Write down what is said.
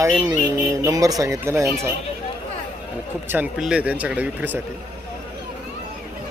यांनी नंबर सांगितलेला आहे यांचा आणि खूप छान पिल्ले आहेत त्यांच्याकडे विक्रीसाठी.